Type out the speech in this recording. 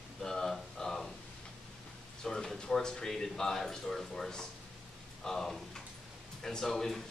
The sort of the torques created by restorative force. And so we've